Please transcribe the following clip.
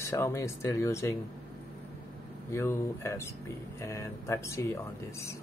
Xiaomi is still using USB and Type-C on this.